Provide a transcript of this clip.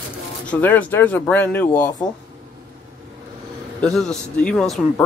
So there's a brand new waffle. This is even though it's from